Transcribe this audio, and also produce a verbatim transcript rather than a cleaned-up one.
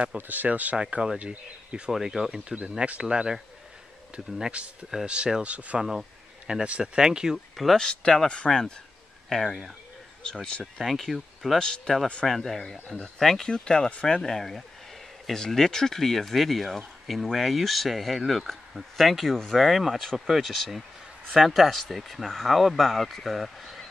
Of the sales psychology before they go into the next ladder, to the next uh, sales funnel, and that's the thank you plus tell a friend area. So it's the thank you plus tell a friend area, and the thank you tell a friend area is literally a video in where you say, hey look, thank you very much for purchasing, fantastic. Now how about uh,